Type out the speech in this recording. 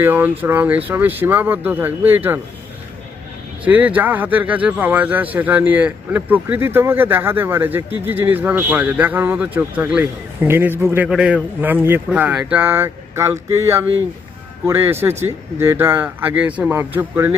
Crayons, রং এইসবই সীমাবদ্ধ থাকবে এটা না। সে যা হাতের কাছে পাওয়া যায় সেটা নিয়ে, মানে প্রকৃতি তোমাকে দেখাতে পারে যে কি কি জিনিসভাবে করা যায়, দেখার মতো চোখ থাকলেই হবে। গিনেস বুক রেকর্ডে নাম ইয়ে করে। হ্যাঁ, এটা কালকেই আমি করে এসেছি, যে এটা আগে এসে মাপঝোপ করে নিয়ে।